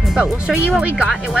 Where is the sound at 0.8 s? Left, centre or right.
Right.